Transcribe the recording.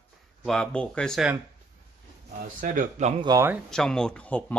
Và bộ cây sen sẽ được đóng gói trong một hộp.